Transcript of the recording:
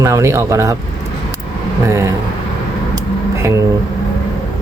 นำอันนี้ออกก่อนนะครับ แหม แผ่ง